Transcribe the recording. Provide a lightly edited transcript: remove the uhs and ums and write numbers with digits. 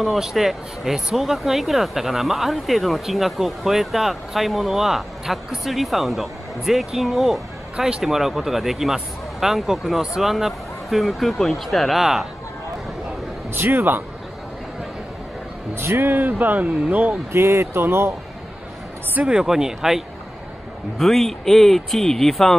をして、総額がいくらだったかな、ある程度の金額を超えた買い物は tax refund、税金を返してもらうことができます。バンコクのスワンナプーム空港に来たら、10番のゲートのすぐ横に、はい、VAT refund。